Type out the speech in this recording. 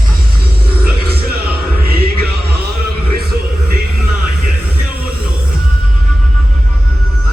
ದಕ್ಷ, ಈಗ ಆರಂಭಿಸು ನಿನ್ನ ಯಜ್ಞವನ್ನು.